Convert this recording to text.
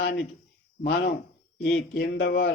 మనం ఈ కింద.